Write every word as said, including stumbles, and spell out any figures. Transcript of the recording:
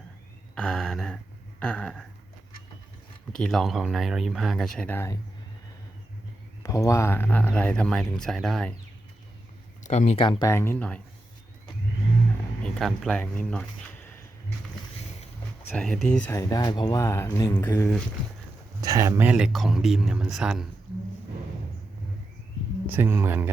R นะ R เมื่อกี้ลองของไนท์ร้อยยี่สิบห้าก็ใช้ได้ เพราะว่าอะไรทำไมถึงใช้ได้ ก็มีการแปลงนิดหน่อย มีการแปลงนิดหน่อย สาเหตุที่ใส่ได้เพราะว่าหนึ่งคือแถบแม่เหล็กของดีมเนี่ยมันสั้น ซึ่งเหมือนกัน